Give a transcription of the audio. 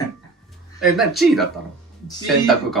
え、何、地位だったの？選択科。